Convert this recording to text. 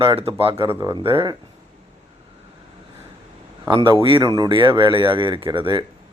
எடுத்து பார்க்கறது வந்து அந்த உயிரினுடைய வேலையாக இருக்கிறது.